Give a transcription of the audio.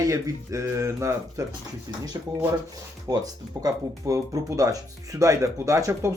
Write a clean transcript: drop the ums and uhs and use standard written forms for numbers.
Є на це чуть пізніше поговоримо. От, поки про подачу. Сюди йде подача в.